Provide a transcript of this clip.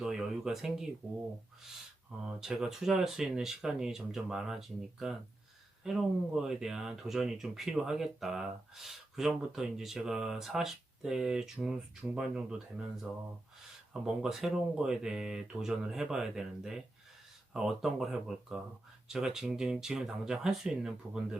더 여유가 생기고 제가 투자할 수 있는 시간이 점점 많아지니까 새로운 거에 대한 도전이 좀 필요하겠다. 그 전부터 이제 제가 40대 중반 정도 되면서 뭔가 새로운 거에 대해 도전을 해봐야 되는데 어떤 걸 해볼까? 제가 지금 당장 할 수 있는 부분들.